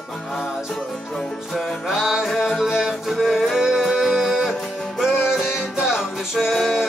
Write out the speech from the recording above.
My eyes were closed and I had left her there, burning down the shed.